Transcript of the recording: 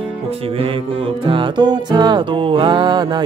혹시 외국 자동차도 아나요?